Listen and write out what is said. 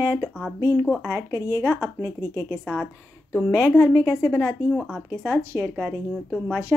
तो आप भी इनको ऐड करिएगा अपने तरीके के साथ। तो मैं घर में कैसे बनाती हूँ आपके साथ शेयर कर रही हूँ। तो माशा।